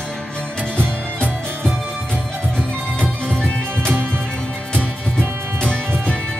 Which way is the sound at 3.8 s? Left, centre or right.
Right.